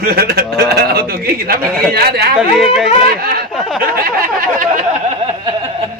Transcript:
Oh, untuk gigi, tapi giginya ada habis. Tapi kayak gini.